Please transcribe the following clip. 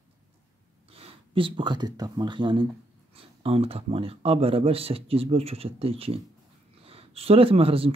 Biz bu kateti tapmalıyıq, yəni A-nı tapmalıyıq. A bərabər 8 böl kökətdə 2. Surət məxrəcin.